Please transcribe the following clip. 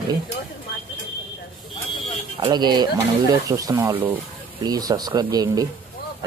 అలాగే మన వీడియోస్ చూస్తున్న వాళ్ళు ప్లీజ్ సబ్స్క్రైబ్ చేయండి.